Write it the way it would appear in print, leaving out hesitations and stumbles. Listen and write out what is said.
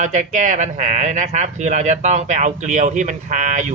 เราจะแก้ปัญหาเลยนะครับ คือเราจะต้องไปเอาเกลียวที่มันคาอยู่